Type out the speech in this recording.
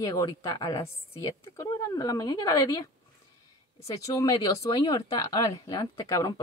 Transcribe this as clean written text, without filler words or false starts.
Llegó ahorita a las 7, creo eran de la mañana, era de día. Se echó un medio sueño ahorita. Órale, levántate, cabrón.